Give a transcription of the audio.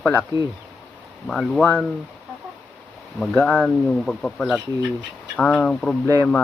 Palaki. Maalwan, magaan yung pagpapalaki. Ang problema.